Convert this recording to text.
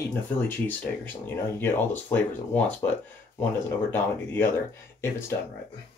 Eating a Philly cheesesteak or something, you know, you get all those flavors at once, but one doesn't overdominate the other if it's done right.